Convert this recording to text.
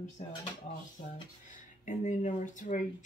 Themselves also. And then number 3,